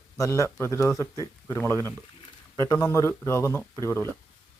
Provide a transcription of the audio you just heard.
നല്ല പ്രതിരോധ ശക്തി കുരുമുളകിനുണ്ട്. പെട്ടെന്നൊന്നൊരു രോഗമൊന്നും പിടിപെടില്ല.